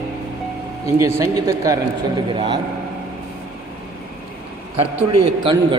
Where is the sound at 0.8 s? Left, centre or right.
Centre.